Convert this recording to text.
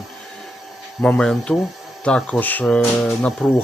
моменту. Також напруга.